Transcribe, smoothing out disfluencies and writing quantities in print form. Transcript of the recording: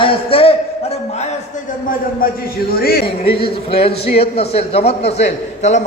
असते? अरे, माय असते जन्माजन्माची शिदोरी. इंग्रजी फ्लुएन्सी येत नसेल, जमत नसेल त्याला.